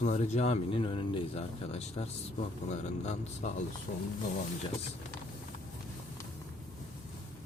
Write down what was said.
Pınarı Camii'nin önündeyiz arkadaşlar. Sısma Pınarı'ndan sağlı sollu dolanacağız.